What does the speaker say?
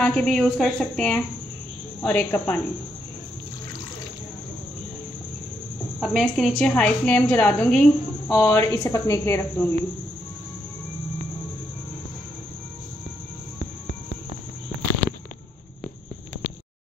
के भी यूज़ कर सकते हैं, और 1 कप पानी। अब मैं इसके नीचे हाई फ्लेम जला दूंगी और इसे पकने के लिए रख दूंगी।